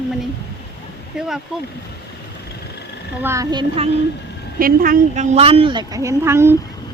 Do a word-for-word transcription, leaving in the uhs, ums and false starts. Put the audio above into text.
มื้อนี้ ถือว่าคุ้ม เพราะว่าเห็นทั้งเห็นทั้งกลางวันแล้วก็เห็นทั้ง